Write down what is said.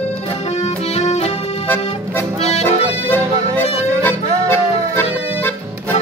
Para todas las chicas de las redes sociales.